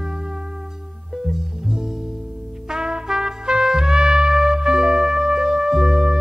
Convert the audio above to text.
(no speech)